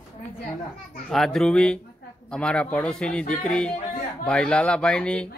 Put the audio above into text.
આ ધ્રુવી અમારા પડોશીની દીકરી, ભાઈ લાલાભાઈની.